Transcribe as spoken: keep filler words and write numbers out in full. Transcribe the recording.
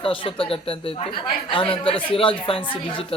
ಅಶ್ವತ್ಥಕಟ್ಟೆ ಅಂತ ಇತ್ತು. ಆನಂತರ ಸಿರಾಜ್ ಫ್ಯಾನ್ಸಿ ಡಿಜಿಟಲ್.